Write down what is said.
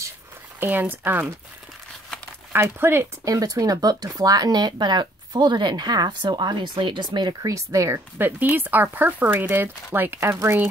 And I put it in between a book to flatten it, but I folded it in half, so obviously it just made a crease there. But these are perforated like every